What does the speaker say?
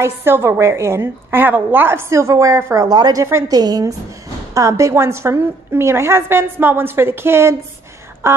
Silverware in. I have a lot of silverware for a lot of different things. Big ones for me and my husband, small ones for the kids.